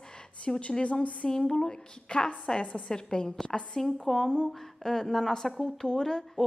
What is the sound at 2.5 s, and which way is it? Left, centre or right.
Speech, centre.